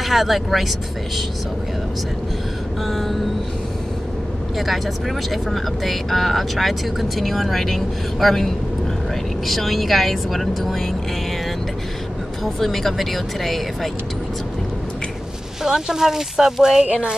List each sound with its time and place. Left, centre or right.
0.0 s speech: centre
2.8 s speech: centre
4.6 s speech: centre
9.5 s speech: centre
12.5 s speech: centre
15.6 s speech: centre
16.8 s speech: right